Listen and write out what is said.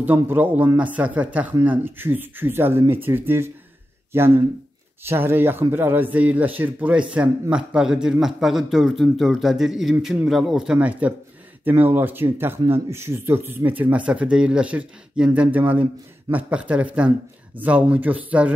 Buradan bura olan məsafə təxminən 200-250 metrdir. Yəni şəhərə yaxın bir ərazidə yerləşir. Bura isə mətbəxidir. Mətbəxi 4-ün 4-ədir. 22 nömrəli orta məktəb demək olar ki, təxminən 300-400 metr məsafədə yerləşir. Yenidən deməli mətbəx tərəfdən zalını göstərirəm.